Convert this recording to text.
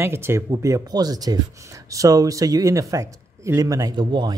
Negative would be a positive. So you in effect eliminate the y.